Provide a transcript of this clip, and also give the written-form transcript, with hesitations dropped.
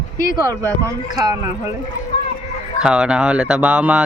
কি করবো এখন খাওয়া না হলে। খাওয়া না হলে। তা বাবা মা।